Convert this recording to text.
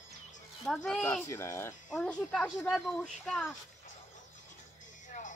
Babi, To asi ne. On říká, že bude bouřka.